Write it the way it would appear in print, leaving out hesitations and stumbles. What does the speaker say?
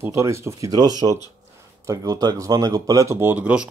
Półtorej stówki droższy od tego tak zwanego peletu, bo od groszku.